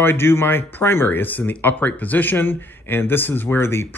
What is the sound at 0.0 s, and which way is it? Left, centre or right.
Speech, centre.